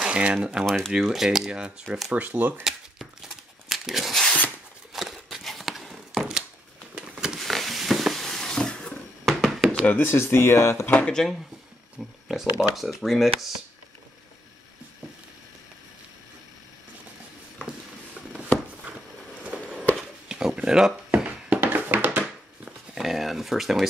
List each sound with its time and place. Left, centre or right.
0.0 s speech: centre
0.7 s speech: centre
2.1 s speech: right
2.6 s tearing: centre
4.9 s a sound: centre
7.3 s a sound: centre
9.8 s speech: left
10.9 s speech: left
12.0 s speech: centre
20.2 s a sound: centre
21.2 s music: centre
21.5 s music: right
22.9 s a sound: centre